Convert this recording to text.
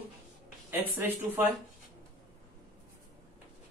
X raise to 5.